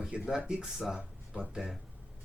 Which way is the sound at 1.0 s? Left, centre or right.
Right.